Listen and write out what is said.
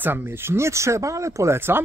Mieć. Nie trzeba, ale polecam.